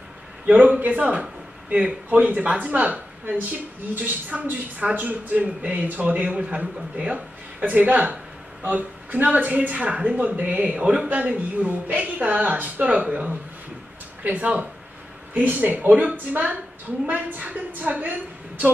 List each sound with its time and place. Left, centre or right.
0.5 s a woman's voice: right